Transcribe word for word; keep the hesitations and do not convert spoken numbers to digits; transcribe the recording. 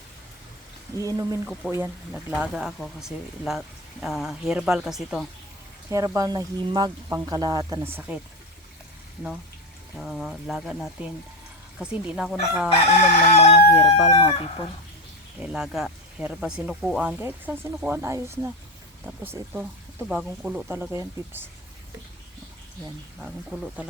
Iinumin ko po yan. Naglaga ako kasi uh, herbal kasi to. Herbal na himag, pangkalahatan na sakit. No? So, laga natin. Kasi hindi na ako nakainom ng mga herbal, mga people. Kaya laga, herbal sinukuan. Kahit sa sinukuan, ayos na. Tapos ito, ito bagong kulo talaga yan, pips. Yan, bagong kulo talaga.